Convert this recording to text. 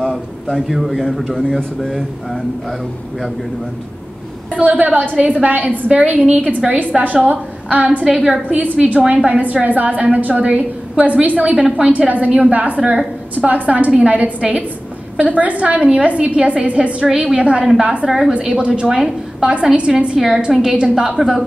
Thank you again for joining us today, and I hope we have a great event. A little bit about today's event. It's very unique, it's very special. Today we are pleased to be joined by Mr. Aizaz Ahmad Chaudhry, who has recently been appointed as a new ambassador to Pakistan to the United States. For the first time in USC PSA's history, we have had an ambassador who is able to join Pakistani students here to engage in thought-provoking